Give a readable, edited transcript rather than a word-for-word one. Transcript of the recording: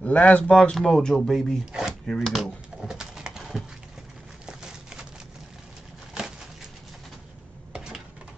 Last box mojo, baby. Here we go.